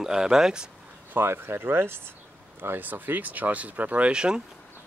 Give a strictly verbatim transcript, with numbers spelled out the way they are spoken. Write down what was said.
Airbags, five headrests, ISOFIX, child seat preparation.